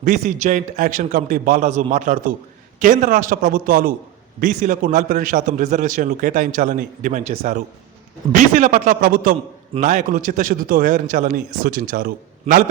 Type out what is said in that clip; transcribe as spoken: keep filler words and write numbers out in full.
B C joint action committee Balaraju మాట్లాడుతూ కేంద్ర రాష్ట్ర ప్రభుత్వాలు బీసీలకు నలభై రెండు శాతం రిజర్వేషన్లు కేటాయించాలని డిమాండ్ చేశారు. బీసీల పట్ల ప్రభుత్వం నాయకులు చిత్తశుద్ధితో వ్యవహరించాలని సూచించారు. నలభై.